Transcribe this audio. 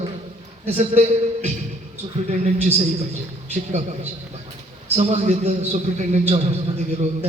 नाही सर, ते सुप्रिटेंडंटची सही पाहिजे, शिक्का पाहिजे. समज घेतलं, सुप्रिटेंडंटच्या ऑफिसमध्ये गेलो.